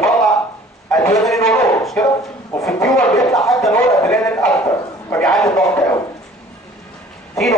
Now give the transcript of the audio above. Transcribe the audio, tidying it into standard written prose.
بيطلع ادرينالين و nor، مش كده؟ وفي ال tumor بيطلع حتى نور ادرينالين أكتر، فبيعلي الضغط قوي. في.